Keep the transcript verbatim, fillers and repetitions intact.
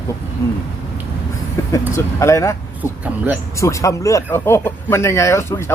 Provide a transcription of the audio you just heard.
อืม สุอะไรนะ สุกทำเลือด สุกช้ำเลือดโอ้โหมันยังไงวะสุกช้ำ